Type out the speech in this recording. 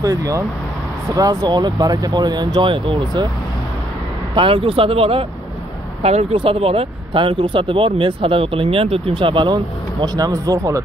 Qo'yadigan, сразу olib baraka qoladigan joyi to'g'risi. Tonirovka ruxsati bor, a? Tonirovka ruxsati bor, a? Tonirovka ruxsati bor, mez ходовой qilingan, to'rt yumshoq balon, mashinamiz zo'r holatda.